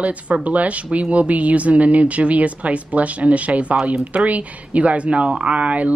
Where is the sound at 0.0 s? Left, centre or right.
Right.